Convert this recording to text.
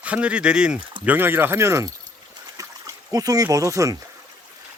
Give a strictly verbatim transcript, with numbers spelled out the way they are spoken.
하늘이 내린 명약이라 하면은 꽃송이 버섯은.